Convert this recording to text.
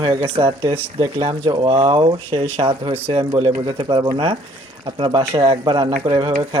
হয়ে গেছে। আর টেস্ট দেখলাম যে ওয়াও, সেই স্বাদ হয়েছে, আমি বলে বোঝাতে পারবো না। আপনার বাসায় একবার রান্না করে এভাবে।